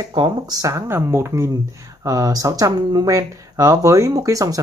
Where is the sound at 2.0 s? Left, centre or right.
Right.